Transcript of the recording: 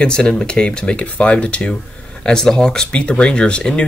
Dickinson and McCabe to make it 5-2 as the Hawks beat the Rangers in New